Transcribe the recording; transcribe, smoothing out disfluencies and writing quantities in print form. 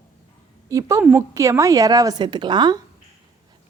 இப்போ முக்கியமாக எறாவை சேர்த்துக்கலாம்.